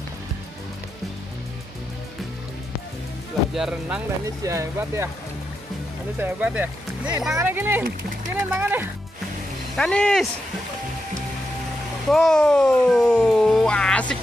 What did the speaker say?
Belajar renang Danis ya, hebat ya. Danis hebat ya. Nih tangannya gini, gini tangannya. Danis. Oh, asik.